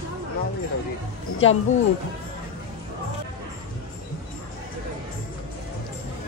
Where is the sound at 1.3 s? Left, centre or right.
Left.